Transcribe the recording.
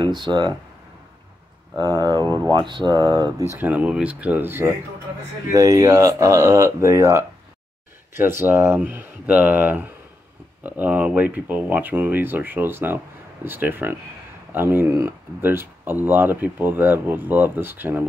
Would watch these kind of movies because the way people watch movies or shows now is different. I mean, there's a lot of people that would love this kind of